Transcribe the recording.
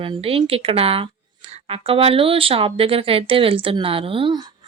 ఇంక ఇక్కడ అక్క వాళ్ళు షాప్ దగ్గరికి అయితే వెళ్తున్నారు.